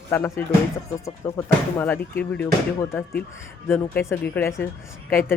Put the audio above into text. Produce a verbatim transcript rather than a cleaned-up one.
असे डोळे चकचक चकचक होतात. तुम्हाला देखील व्हिडिओमध्ये होत असतील, जणू काही सगळीकडे असे काहीतरी.